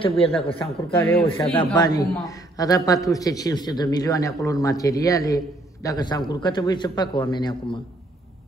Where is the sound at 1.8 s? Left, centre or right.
Centre.